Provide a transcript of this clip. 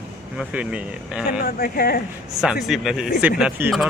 เมื่อคืนนี้นะฮะ ฉันนอนไปแค่ 30 นาที 10 นาทีเท่า